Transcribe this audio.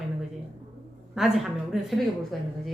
있는 거지. 낮에 하면 우리는 새벽에 볼 수가 있는 거지.